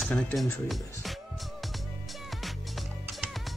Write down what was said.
Connect and show you guys.